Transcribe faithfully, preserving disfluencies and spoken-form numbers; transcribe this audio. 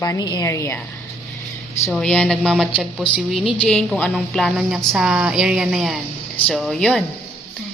Bunny area. So, yan, nagmamatsyag po si Winnie Jane kung anong plano niya sa area na yan. So, yun.